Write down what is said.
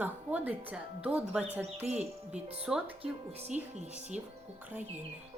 Знаходиться до 20% усіх лісів України.